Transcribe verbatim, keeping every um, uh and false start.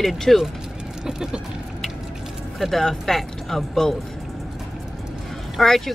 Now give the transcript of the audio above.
Too. Cause the effect of both. All right, you.